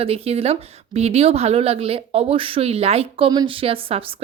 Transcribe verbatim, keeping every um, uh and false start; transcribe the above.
দেখিয়ে দিলাম। ভিডিও ভালো লাগলে অবশ্যই like, comment, share, subscribe.